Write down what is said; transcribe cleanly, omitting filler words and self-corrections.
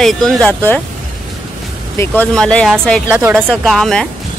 इथून जातोय because मला ह्या साईडला थोडंसं काम आहे.